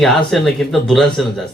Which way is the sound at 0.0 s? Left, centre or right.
Centre.